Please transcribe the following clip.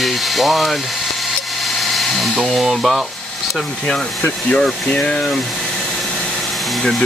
Wide. I'm doing about 1750 RPM. I'm gonna do